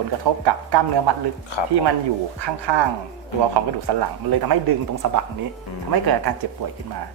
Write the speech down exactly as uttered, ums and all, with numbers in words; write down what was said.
ลกระทบกับกล้ามเนื้อมัดลึก ครับ ที่มันอยู่ข้างๆตัวของกระดูกสันหลัง มันเลยทำให้ดึงตรงสะบักนี้ทำให้เกิดอาการเจ็บป่วยขึ้นมา